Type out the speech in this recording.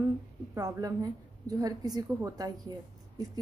Problem है जो हर किसी को होता ही है। इसकी।